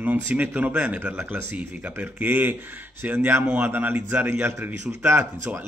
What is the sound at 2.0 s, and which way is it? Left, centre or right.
Speech, right.